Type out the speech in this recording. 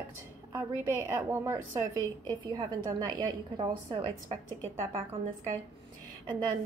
Rebate at Walmart, so if you haven't done that yet, you could also expect to get that back on this guy. And then